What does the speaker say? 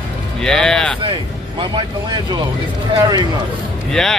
Yeah. I must say, my Michelangelo is carrying us. Yeah.